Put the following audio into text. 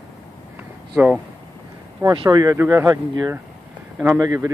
So I want to show you I do got hiking gear, and I'll make a video.